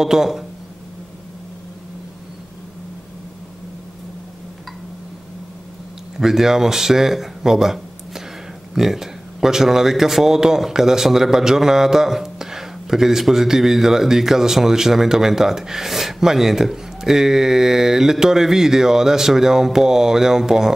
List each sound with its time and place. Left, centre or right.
0.0 s speech: centre
6.1 s speech: centre